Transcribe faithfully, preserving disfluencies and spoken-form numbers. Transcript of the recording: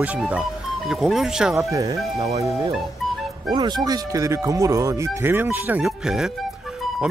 보이십니다. 이제 공영주차장 앞에 나와 있는데요. 오늘 소개시켜드릴 건물은 이 대명시장 옆에.